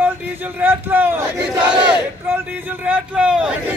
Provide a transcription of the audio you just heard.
Diesel రేట్లు, petrol diesel రేట్లు.